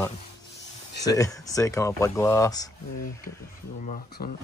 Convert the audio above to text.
See it come up like glass. Yeah, got the fuel marks on it.